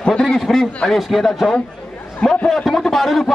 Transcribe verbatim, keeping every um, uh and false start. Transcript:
Rodrigues Free, à minha esquerda, John. Mão pro alto, muito barulho.